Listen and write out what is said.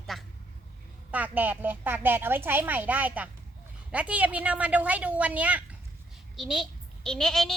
จ้ะ ตากแดดเลย ตากแดดเอาไว้ใช้ใหม่ได้จ้ะ และที่ยายพินเอามาดูให้ดูวันเนี้ย อีนี้ไอ้นี่